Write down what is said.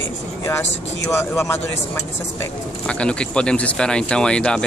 Eu acho que eu amadureço mais nesse aspecto. Bacana, o que podemos esperar então aí da